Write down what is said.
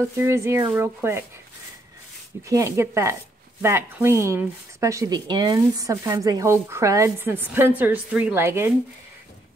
Go through his ear real quick. You can't get that clean, especially the ends. Sometimes they hold crud since Spencer's three-legged.